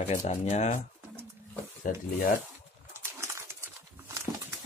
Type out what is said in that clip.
Rakitannya bisa dilihat.